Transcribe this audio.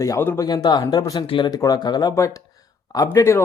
ಯಾವುದ್ರ ಬಗ್ಗೆ ಅಂತ 100% ಕ್ಲಿಯರಿಟಿ ಕೊಡೋಕ್ಕಾಗಲ್ಲ, ಬಟ್ ಅಪ್ಡೇಟ್ ಇರೋ.